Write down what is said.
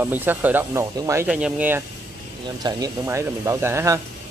Mình sẽ khởi động nổ tiếng máy cho anh em nghe, anh em trải nghiệm tiếng máy rồi mình báo giá ha.